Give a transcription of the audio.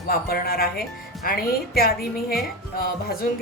वापरणार आहे आणि त्याआधी मी हे भाजून.